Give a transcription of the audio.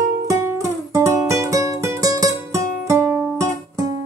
(no speech)